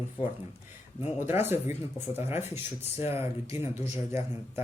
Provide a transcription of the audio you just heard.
Комфортним. Ну, одразу видно по фотографії, що ця людина дуже одягнена.